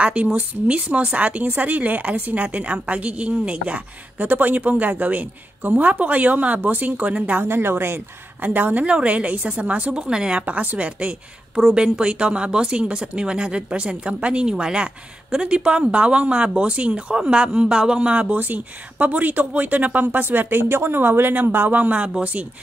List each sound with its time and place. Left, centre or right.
0.0 s a woman's voice: right
7.4 s speech: right
8.8 s a woman's voice: right
10.4 s a woman's voice: right
18.4 s a woman's voice: right